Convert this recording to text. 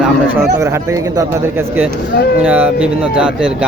আমরা শরৎনগর হাট থেকে কিন্তু আপনাদের কাছে বিভিন্ন জাতের।